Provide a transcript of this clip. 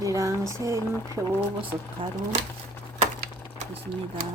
이랑 생표고버섯 가루 있습니다.